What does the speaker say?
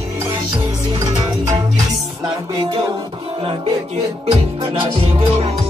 Na gbege o, na gbege, na gbege o.